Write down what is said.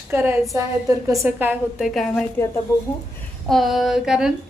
करायचं आहे, तर कसं काय होतंय काय माहिती, आता बघू. कारण.